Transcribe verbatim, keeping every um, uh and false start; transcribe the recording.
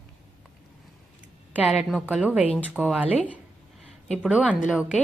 Carrot ముక్కలు వేయించుకోవాలి. ఇప్పుడు అందులోకి.